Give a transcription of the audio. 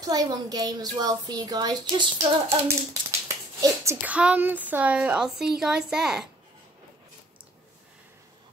Play one game as well for you guys, just for it to come, so I'll see you guys there.